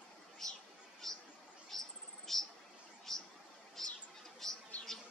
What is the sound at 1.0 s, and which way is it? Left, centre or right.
Chatter, centre.